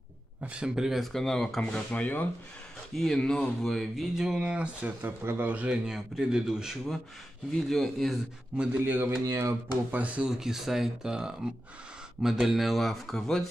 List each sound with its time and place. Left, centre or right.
0.4 s speech: right
0.7 s speech: centre
1.6 s speech: left
3.0 s speech: centre
5.0 s a man's voice: right
5.7 s speech: centre
7.6 s speech: centre
8.5 s a man's voice: right
9.2 s speech: right
9.8 s a man's voice: right
10.3 s speech: centre